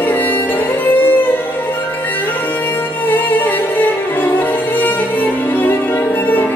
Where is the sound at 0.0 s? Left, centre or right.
Left.